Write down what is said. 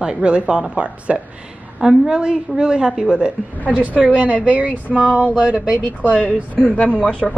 really falling apart. So I'm really, really happy with it. I just threw in a very small load of baby clothes that I'm gonna wash real